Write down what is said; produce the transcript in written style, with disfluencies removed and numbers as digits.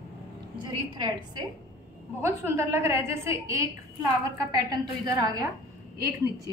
जरी thread से, बहुत सुंदर लग रहा है। जैसे एक फ्लावर का पैटर्न तो इधर आ गया, एक नीचे।